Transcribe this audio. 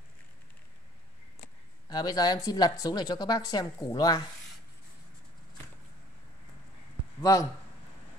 Bây giờ em xin lật xuống để cho các bác xem củ loa. Vâng.